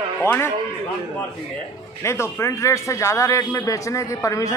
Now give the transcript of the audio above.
कौन है? राम कुमार सिंह है। नहीं तो प्रिंट रेट से ज़्यादा रेट में बेचने की परमिशन।